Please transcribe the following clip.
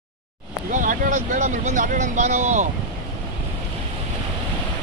ಇವಾಗ ಆಟ ಆಡೋದು ಬೇಡ, ಆಮೇಲೆ ಬಂದು ಆಟ ಆಡೋಣ ಬಾ ನಾವು.